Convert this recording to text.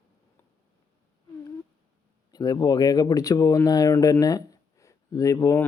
ഇത് പുകയൊക്കെ പിടിച്ച് പോകുന്നതായതുകൊണ്ട് തന്നെ ഇതിപ്പോൾ.